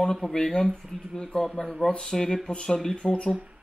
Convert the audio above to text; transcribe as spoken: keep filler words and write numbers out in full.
På vingerne, fordi du ved godt, man kan godt sætte på satellitfoto.